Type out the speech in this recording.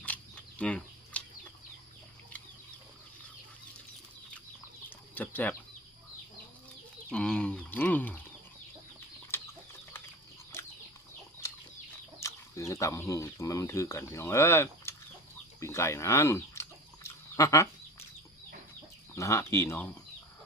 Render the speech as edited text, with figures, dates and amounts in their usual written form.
แซ่บๆ คือตำบักหุ่งมันถืกกันพี่น้องเอ้ย ปิ้งไก่นั้น นะฮะพี่น้อง